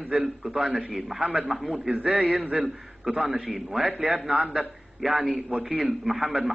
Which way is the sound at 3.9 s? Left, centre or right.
Right.